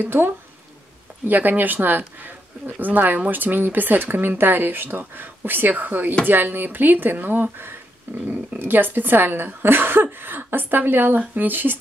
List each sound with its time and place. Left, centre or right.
0.0 s speech: right
1.2 s speech: right